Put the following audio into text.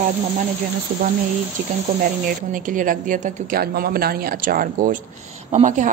आज मम्मा ने जो है ना सुबह में ही चिकन को मैरिनेट होने के लिए रख दिया था, क्योंकि आज मम्मा बना रही है अचार गोश्त। मम्मा के।